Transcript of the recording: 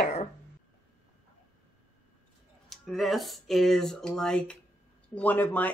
This is like one of my